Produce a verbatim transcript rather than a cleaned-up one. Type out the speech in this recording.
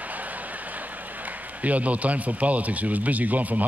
He had no time for politics. He was busy going from